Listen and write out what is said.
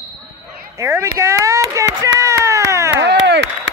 There we go. Good job. Hey.